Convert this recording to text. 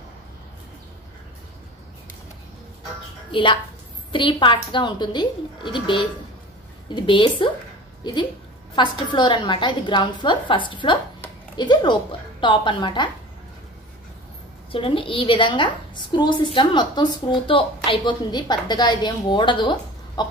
ఇలా 3 పార్ట్గా ఉంటుంది. ఇది బేస్, ఇది ఫస్ట్ ఫ్లోర్ అనమాట. ఇది ground floor, first floor, ఇది రోప్ టాప్ అనమాట. చూడండి, ఈ విధంగా స్క్రూ సిస్టమ్ మొత్తం స్క్రూతో అయిపోతుంది. పెద్దగా ఇదేం ఓడదు.